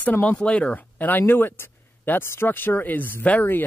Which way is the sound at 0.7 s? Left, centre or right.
Left.